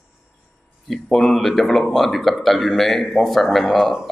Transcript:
Qui prône le développement du capital humain conformément.